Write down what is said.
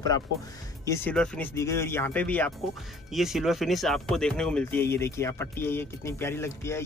पर आपको ये सिल्वर फिनिश दी गई और यहाँ पे भी आपको ये सिल्वर फिनिश आपको देखने को मिलती है। ये देखिए आप पट्टी है, ये कितनी प्यारी लगती है।